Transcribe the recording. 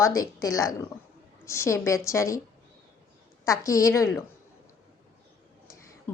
দেখতে লাগলো। সে বেচারি তাকিয়ে রইল।